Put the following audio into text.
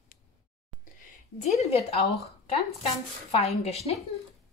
Dill wird auch ganz, ganz fein geschnitten.